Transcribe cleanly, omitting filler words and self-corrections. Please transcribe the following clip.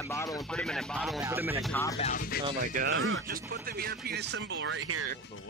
Bottle and put him in a bottle and put him in a cop out. Oh my god. No, just put the VRP symbol right here.